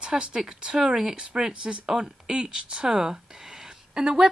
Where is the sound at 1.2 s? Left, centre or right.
Right.